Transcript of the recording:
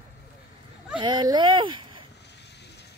Ele.